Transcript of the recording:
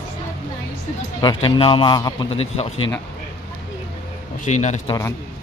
First time na ako makakapunta dito sa Kusina. Kusina Restaurant.